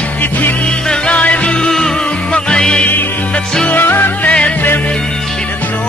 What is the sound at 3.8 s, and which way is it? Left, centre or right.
Music, left.